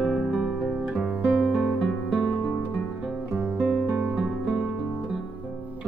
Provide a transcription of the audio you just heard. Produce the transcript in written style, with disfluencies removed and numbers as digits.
(no speech)